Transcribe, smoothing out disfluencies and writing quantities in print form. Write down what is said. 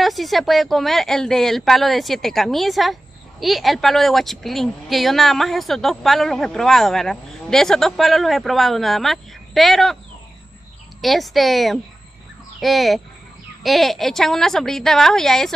Sí se puede comer el del palo de siete camisas y el palo de guachipilín, que yo nada más esos dos palos los he probado, ¿verdad? De esos dos palos los he probado nada más, pero echan una sombrillita abajo y a eso.